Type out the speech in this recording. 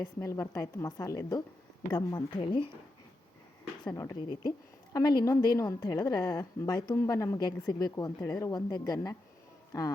Smell ಬರ್ತಾಯಿತ್ತು ಮಸಾಲೆದ್ದು gum ಅಂಥೇಳಿ. So ನೋಡಿರಿ ಈ ರೀತಿ. ಆಮೇಲೆ ಇನ್ನೊಂದೇನು ಅಂತ ಹೇಳಿದ್ರೆ, ಬಾಯಿ ತುಂಬ ನಮ್ಗೆ ಎಗ್ ಸಿಗಬೇಕು ಅಂತ ಹೇಳಿದ್ರೆ ಒಂದು ಎಗ್ಗನ್ನು.